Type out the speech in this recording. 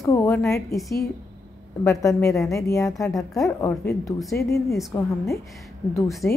इसको ओवरनाइट इसी बर्तन में रहने दिया था ढककर, और फिर दूसरे दिन इसको हमने दूसरे